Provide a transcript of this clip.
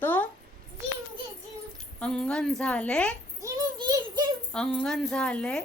तो अंगण झाले, अंगण झाले.